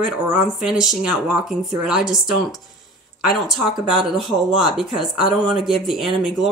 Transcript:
it, or I'm finishing out walking through it. I don't talk about it a whole lot because I don't want to give the enemy glory.